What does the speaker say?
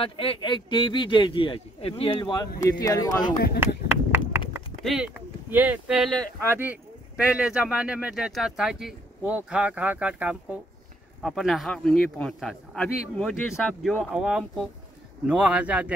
एक एक टीवी दे दिया जी APL BPL वालों को। फिर ये पहले, अभी पहले ज़माने में देता था कि वो खा खा कर हमको अपना हक नहीं पहुंचता था। अभी मोदी साहब जो अवाम को 9000।